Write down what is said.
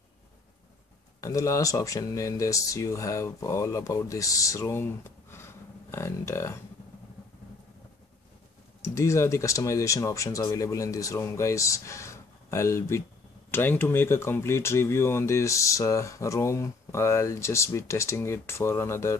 And the last option in this, you have all about this ROM, and these are the customization options available in this ROM, guys. I'll be trying to make a complete review on this ROM. I'll just be testing it for another